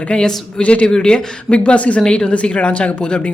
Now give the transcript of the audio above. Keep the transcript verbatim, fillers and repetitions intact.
இருக்கேன். S, Vijay டிவியுடைய Bigg Boss season eight வந்து சீக்கிரம் லான்ச் ஆக போகுது. அப்படிங்கிற.